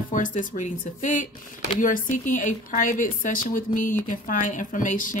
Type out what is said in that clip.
Force this reading to fit. If you are seeking a private session with me, you can find information.